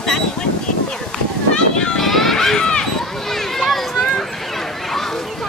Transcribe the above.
哪里会跌？